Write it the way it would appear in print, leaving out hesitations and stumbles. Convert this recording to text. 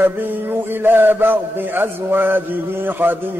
النَّبِيُّ إِلَىٰ بَعْضِ أَزْوَاجِهِ.